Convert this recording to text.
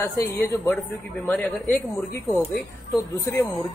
से ये जो बर्ड फ्लू की बीमारी अगर एक मुर्गी को हो गई तो दूसरी मुर्गी।